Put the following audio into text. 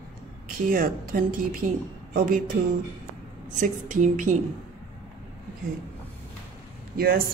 Kia 20 pin, OB2 16 pin. Okay.